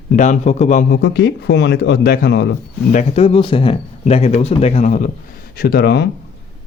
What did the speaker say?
ডান পক্ষ বাম পক্ষ কি প্রমাণিত দেখানো হলো। দেখাতে বলছে, হ্যাঁ, দেখাতে বলছে, দেখানো হলো। সুতরাং।